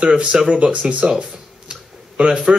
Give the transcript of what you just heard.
Of several books himself. When I first